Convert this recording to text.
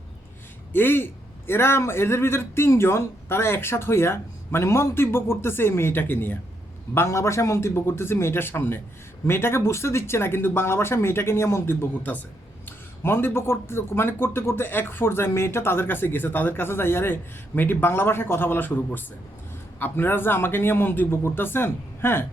এদের ভিতরে তিনজন তারা একসাথ হইয়া মানে মন্তব্য করতেছে এই মেয়েটাকে নিয়ে, বাংলা ভাষায় মন্তব্য করতেছে মেয়েটার সামনে, মেয়েটাকে বুঝতে দিচ্ছে না, কিন্তু বাংলা ভাষায় মেয়েটাকে নিয়ে মন্তব্য করতেছে। মন্তব্য করতে করতে করতে এক পর্যায়ে মেয়েটা তাদের কাছে গেছে, তাদের কাছে যাইয়ারে মেয়েটি বাংলা ভাষায় কথা বলা শুরু করছে, আপনারা যে আমাকে নিয়ে মন্তব্য করতেছেন, হ্যাঁ।